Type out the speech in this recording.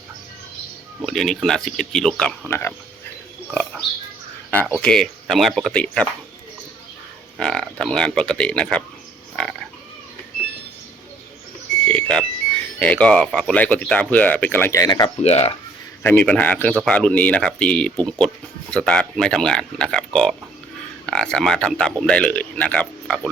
โมเดลนี้ขนาด 11 กิโลกรัมนะครับ ก็ โอเคทำงานปกติครับ ทำงานปกตินะครับ โอเคครับ ก็ฝากกดไลค์กดติดตามเพื่อเป็นกำลังใจนะครับเพื่อใครมีปัญหาเครื่องซักผ้ารุ่นนี้นะครับ ที่ปุ่มกดสตาร์ทไม่ทำงานนะครับ ก็ สามารถทำตามผมได้เลยนะครับฝากกด